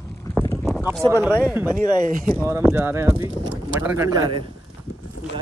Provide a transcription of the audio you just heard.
कब से बन रहे हैं, बन ही रहे। और हम जा रहे हैं अभी मटर कट जा रहे हैं।